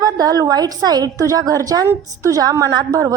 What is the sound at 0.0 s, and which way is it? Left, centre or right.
A woman's voice, right.